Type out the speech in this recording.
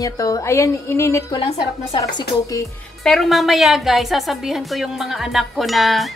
Niya to. Ayan, ininit ko lang. Sarap na sarap si Cookie. Pero mamaya guys, sasabihan ko yung mga anak ko na